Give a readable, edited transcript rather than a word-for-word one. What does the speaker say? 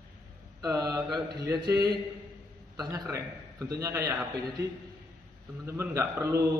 Kalau dilihat sih tasnya keren, bentuknya kayak HP, jadi teman-teman nggak perlu.